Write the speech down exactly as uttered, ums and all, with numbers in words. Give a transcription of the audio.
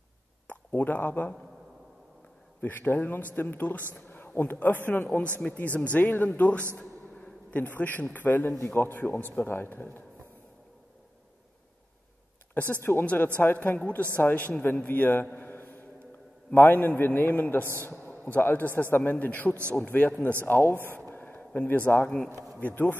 Oder aber wir stellen uns dem Durst und öffnen uns mit diesem Seelendurst den frischen Quellen, die Gott für uns bereithält. Es ist für unsere Zeit kein gutes Zeichen, wenn wir meinen, wir nehmen das, unser Altes Testament in Schutz und werten es auf, wenn wir sagen, wir dürfen